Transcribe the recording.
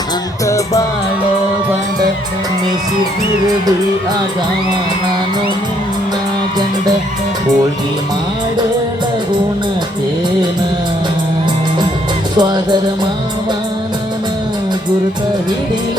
ಅಂತ ಬಾಳ ಬಾಂಡ ಮೆಸಿ ತಿರುಗಿ ಆಗಾವ ನಾನು ನಿನ್ನ ಗಂಡ. ಹೋಳ್ಗಿ ಮಾಡಲ ಗುಣತೇನ ಸ್ವಾದರ ಮಾವನ ಗುರುತ ಹಿಡಿ.